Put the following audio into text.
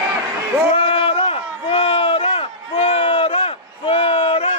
Fora! Fora! Fora! Fora!